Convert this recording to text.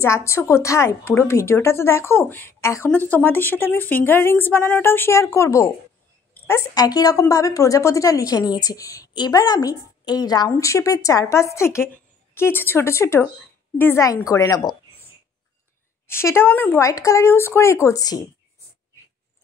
যাচ্ছ কোথায়? পুরো ভিডিওটা তো দেখো। এখনও তো তোমাদের সাথে আমি ফিঙ্গার রিংস বানানোটাও শেয়ার করব। ব্যাস একই রকমভাবে প্রজাপতিটা লিখে নিয়েছি। এবার আমি এই রাউন্ড শেপের চারপাশ থেকে কিছু ছোট ছোট ডিজাইন করে নেব। সেটাও আমি white colour use করেই করছি।